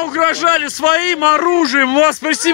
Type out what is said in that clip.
Угрожали своим оружием, у вас при себе.